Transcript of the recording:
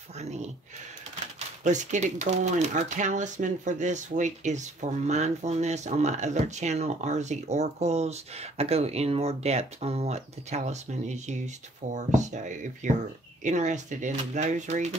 Funny. Let's get it going. Our talisman for this week is for mindfulness. On my other channel, RZ Oracles, I go in more depth on what the talisman is used for. So if you're interested in those readings,